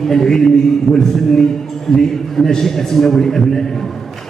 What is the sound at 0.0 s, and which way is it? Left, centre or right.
A man's voice, centre.